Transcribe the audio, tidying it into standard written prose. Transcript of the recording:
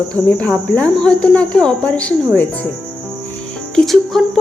প্রথমে ভাবলাম হয়তো নাকে অপারেশন হয়েছে। কিছুক্ষণ।